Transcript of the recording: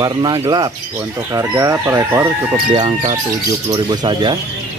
Warna gelap, untuk harga per ekor cukup di angka 70.000 saja.